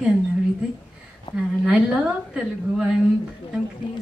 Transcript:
And everything. And I love Telugu. I'm crazy.